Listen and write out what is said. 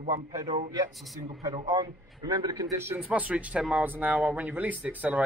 One pedal, yeah, it's a single pedal on. Remember the conditions, must reach 10 miles an hour. When you release the accelerator,